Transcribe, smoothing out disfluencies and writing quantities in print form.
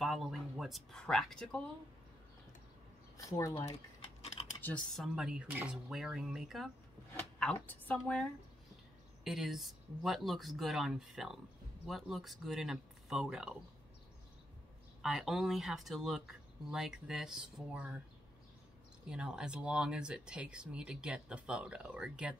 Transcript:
Following what's practical for like just somebody who is wearing makeup out somewhere. It is what looks good on film, what looks good in a photo. I only have to look like this for, you know, as long as it takes me to get the photo or get